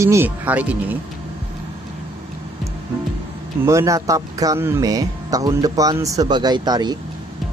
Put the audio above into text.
Ini hari ini menetapkan Mei tahun depan sebagai tarikh.